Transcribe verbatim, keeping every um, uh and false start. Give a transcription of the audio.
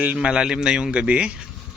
Malalim na yung gabi.